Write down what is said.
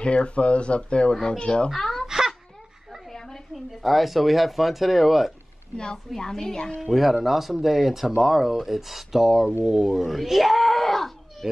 Hair fuzz up there with no gel. Okay, I'm going to clean this. All right, so we had fun today or what? No, yeah, I mean, yeah. We had an awesome day, and tomorrow it's Star Wars. Yeah!